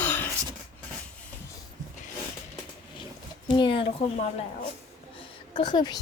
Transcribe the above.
นี่นะทุกคนมาแล้ว ก็คือ